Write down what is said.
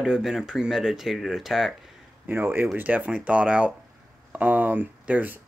To have been a premeditated attack. You know, it was definitely thought out. There's